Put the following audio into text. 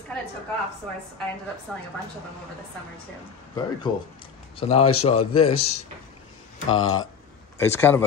Kind of took off, so I ended up selling a bunch of them over the summer too. Very cool. So now I saw this. It's kind of a